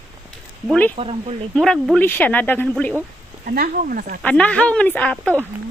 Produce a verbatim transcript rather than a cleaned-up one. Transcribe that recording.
Buli. Oh, parang buli. Murag buli siya, nadaghan buli oh. Anahaw man sa ato. Anahaw man sa ato.